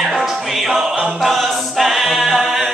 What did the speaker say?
Which we all understand.